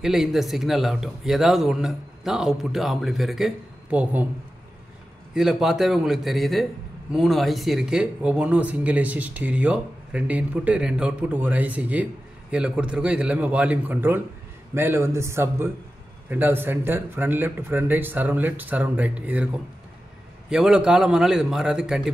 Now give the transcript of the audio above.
இல்லை இந்த சிக்னல் ஆகட்டும், ஏதாவது ஒன்று தான் அவுட்புட்டு ஆம்பிளிஃபையருக்கு போகும். இதில் பார்த்தாவே உங்களுக்கு தெரியுது, 3 ஐசி இருக்குது. ஒவ்வொன்றும் single IC stereo, 2 input 2 output ஒரு ஐசிக்கு இதில் கொடுத்துருக்கோம். இது எல்லாமே வால்யூம் கண்ட்ரோல். மேலே வந்து சப்பு, ரெண்டாவது centre, front left, front right, surround left, surround right இது இருக்கும். எவ்வளோ காலமானாலும் இது மாறாது கண்டிப்பாக.